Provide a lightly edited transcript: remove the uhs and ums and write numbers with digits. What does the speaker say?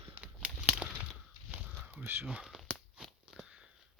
Усё.